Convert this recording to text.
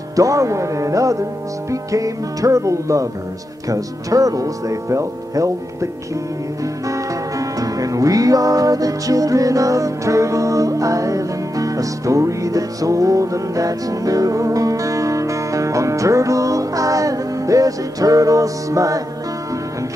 Darwin and others became turtle lovers, 'cause turtles, they felt, held the key. And we are the children of Turtle Island, a story that's old and that's new. On Turtle Island, there's a turtle smiling. And